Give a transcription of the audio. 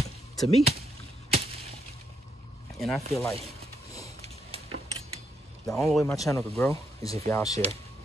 To me. And I feel like the only way my channel could grow is if y'all share.